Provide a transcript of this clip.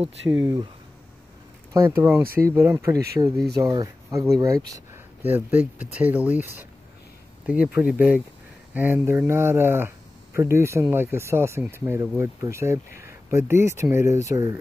To plant the wrong seed, but I'm pretty sure these are UglyRipes. They have big potato leaves. They get pretty big, and they're not producing like a saucing tomato would per se. But these tomatoes are